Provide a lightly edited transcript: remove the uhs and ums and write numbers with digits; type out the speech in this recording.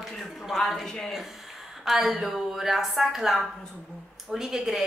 Le ho provate, cioè. Allora, Sac Lamp, non so buono. Olive.